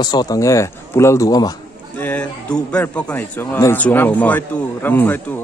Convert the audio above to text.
Sawt ang e Pu Lalduhawma. Duh ber pawh ka nei chuang lo. Nei chuang lo maw? Ram hruaitu, ram hruaitu.